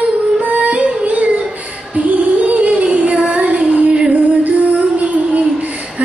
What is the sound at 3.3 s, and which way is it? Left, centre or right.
Female singing, right.